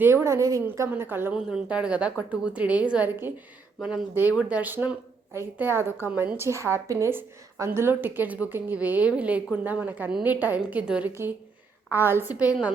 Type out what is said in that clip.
దేవుడు అనేది ఇంకా మన కళ్ళ ముందు ఉంటాడు కదా. ఒక 2-3 డేస్ వరకు మనం దేవుడి దర్శనం అయితే అదొక మంచి హ్యాపీనెస్. అందులో టికెట్స్ బుకింగ్ ఇవేమి లేకుండా మనకు అన్ని టైంకి దొరికి ఆ అలసిపోయింది.